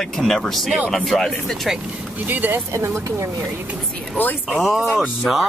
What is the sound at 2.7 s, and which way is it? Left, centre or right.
Speech, right.